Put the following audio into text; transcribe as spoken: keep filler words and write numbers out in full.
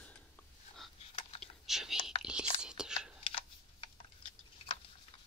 Je vais lisser tes cheveux.